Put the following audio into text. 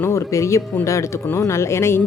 ஒரு பெரிய பூண்டாக எடுத்துக்கணும் நல்லா. ஏன்னா இஞ்சி.